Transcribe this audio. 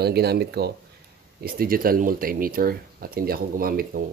Ang ginamit ko is digital multimeter at hindi ako gumamit ng